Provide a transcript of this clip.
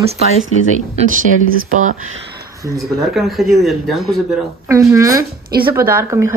Мы спали с Лизой. Ну, точнее, Лиза спала. Я за подарками ходил, я ледянку забирал. Угу. И за подарками.